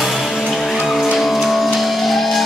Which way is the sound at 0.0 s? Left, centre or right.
Centre.